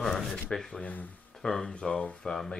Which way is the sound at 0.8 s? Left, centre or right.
Left.